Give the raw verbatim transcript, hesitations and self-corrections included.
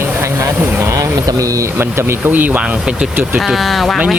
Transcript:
ใครมาถึงนะ มันจะมีมันจะมีเก้าอี้วางเป็นจุดๆจุด อ่าวางไว้ ๆไม่มี